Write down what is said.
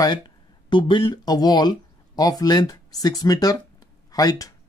To build a wall of length 6 meter, height.